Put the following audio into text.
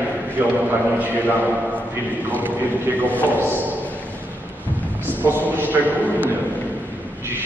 Piąta niedziela Wielkiego Postu. W sposób szczególny.